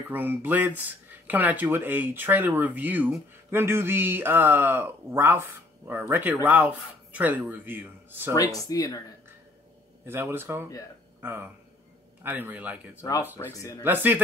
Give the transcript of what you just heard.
Room Blitz coming at you with a trailer review. We're gonna do the Ralph or Wreck-It Ralph trailer review. So Breaks the Internet. Is that what it's called? Yeah. Oh, I didn't really like it. So Ralph Breaks the Internet. Let's see if